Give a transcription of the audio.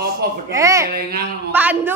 Apa betul celengan? Pandu.